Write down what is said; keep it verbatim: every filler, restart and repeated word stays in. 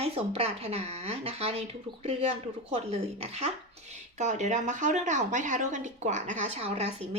ให้สมปรารถนานะคะ ในทุกๆเรื่องทุกๆคนเลยนะคะ ก็เดี๋ยวเรามาเข้าเรื่องราวของไพ่ทาโร่กันดีกว่านะคะ ชาวราศีเม